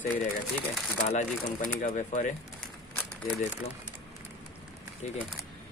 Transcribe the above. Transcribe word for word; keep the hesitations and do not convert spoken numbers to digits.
सही रहेगा, ठीक है। बालाजी कंपनी का वेफर है, ये देख लो, ठीक है।